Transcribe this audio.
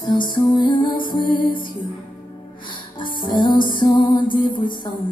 Fell so in love with you. I fell so deep with all.